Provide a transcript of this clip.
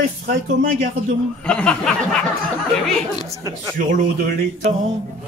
Frais comme un gardon. Eh oui. Sur l'eau de l'étang.